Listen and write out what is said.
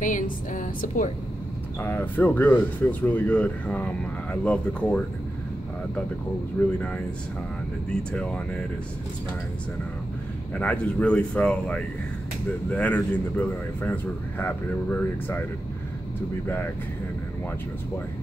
Fans support. I feel good. It feels really good. I love the court. I thought the court was really nice. The detail on it is nice, and I just really felt like the energy in the building, like fans were happy. They were very excited to be back and watching us play.